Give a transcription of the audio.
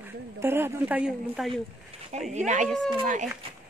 Tara, doon tayo, doon tayo. Eh, inaayos ko nga eh.